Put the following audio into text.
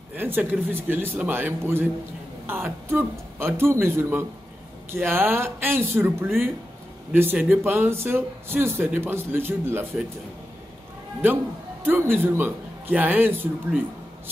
Un sacrifice que l'islam a imposé à tout musulman qui a un surplus de ses dépenses, sur ses dépenses le jour de la fête. Donc, tout musulman qui a un surplus.